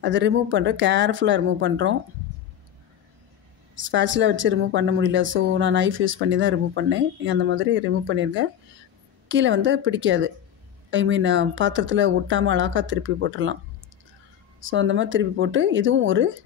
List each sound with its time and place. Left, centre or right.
0.0 s speech: centre
3.7 s speech: centre
14.6 s speech: centre